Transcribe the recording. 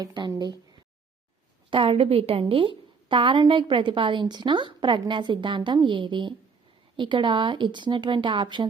అండి. Third bit అండి, Thorndike ప్రతిపాదించిన ప్రజ్ఞా సిద్ధాంతం ఏది? ఇక్కడ ఇచ్చినటువంటి ఆప్షన్.